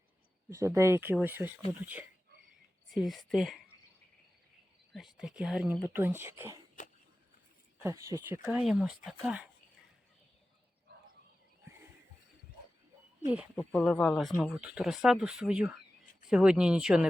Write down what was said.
Вже деякі ось-ось будуть цвісти. Ось такі гарні бутончики. Так що чекаємо, ось така. І пополивала знову тут розсаду свою. Сьогодні нічого не